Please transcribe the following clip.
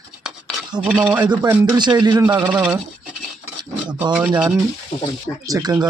അപ്പോൾ ഇതിപ്പോൾ എന്റെ ഒരു ശൈലിയിൽ ഉണ്ടാക്കുന്നതാണ്. അപ്പോൾ ഞാൻ ചിക്കൻ.